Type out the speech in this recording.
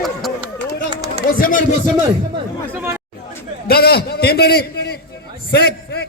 ബോസന്മാര്, ബോസന്മാര്. ദാ, team ready, set.